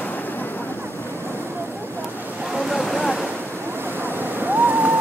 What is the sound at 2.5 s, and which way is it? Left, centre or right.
Waves, centre.